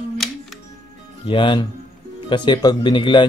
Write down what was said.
Yan. Kasi pag binigla